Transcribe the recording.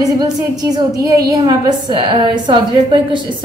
Visible सी एक चीज़ होती है, ये हमारे पास सऊदी अरब का कुछ इस।